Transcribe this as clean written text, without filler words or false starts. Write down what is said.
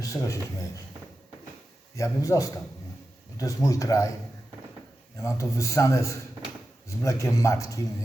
Z czego się śmiejesz? Ja bym został, nie? Bo to jest mój kraj. Ja mam to wyssane z mlekiem matki. Nie?